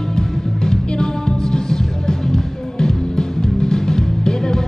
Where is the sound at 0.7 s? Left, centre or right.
Left.